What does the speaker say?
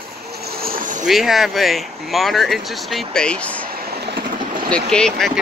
We have a modern industry base. The gate.